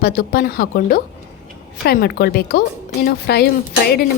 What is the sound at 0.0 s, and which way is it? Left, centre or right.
A woman's voice, left.